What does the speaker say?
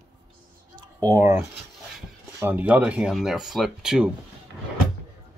Or on the other hand, they're flipped too.